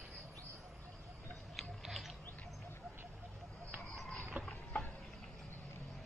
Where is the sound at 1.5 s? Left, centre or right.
Centre.